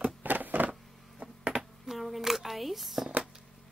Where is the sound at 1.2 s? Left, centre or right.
Right.